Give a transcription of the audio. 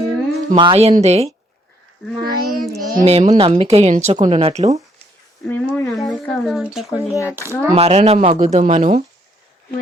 మాయందే మేము నమ్మిక ఉంచకుండునట్లు. మేము నమ్మిక ఉంచకుండునట్లు. మరణమగుదుమను.